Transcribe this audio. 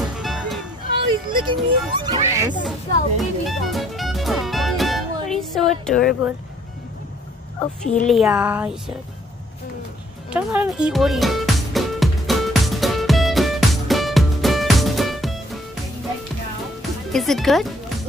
Oh, he's licking me. But he's so adorable. Ophelia. He's so... Don't let him eat what he. Is it good?